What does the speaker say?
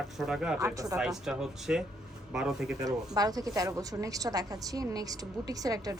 800 টাকা। আর এটা 800 টাকা। সাইজটা হচ্ছে 12 থেকে 13 বছর। 12 থেকে 13 বছর। নেক্সটটা দেখাচ্ছি। নেক্সট বুটিক্সের একটা।